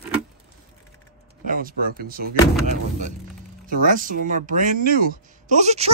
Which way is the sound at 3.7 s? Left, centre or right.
Right.